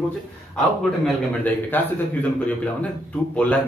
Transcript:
କହୁଛେ। ଆଉ ଗୋଟେ ମେଲ୍ ଗାମେଟ୍ ଯାଇକି କାହା ସହିତ ଫ୍ୟୁଜନ କରିବ ପିଲାମାନେ? Two polar.